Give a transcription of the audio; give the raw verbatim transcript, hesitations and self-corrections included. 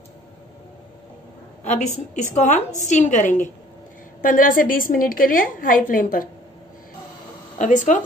अब इस इसको हम स्टीम करेंगे पंद्रह से बीस मिनट के लिए हाई फ्लेम पर। अब इसको।